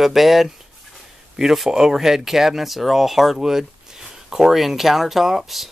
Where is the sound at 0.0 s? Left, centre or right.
Centre.